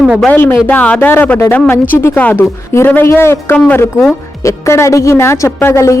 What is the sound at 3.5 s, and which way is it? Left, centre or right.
Speech, centre.